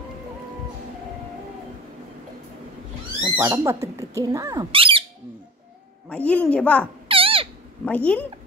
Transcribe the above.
நான் படம் பார்த்துக்கிட்டு இருக்கேன்னா. மயில் இங்கே வா மயில்.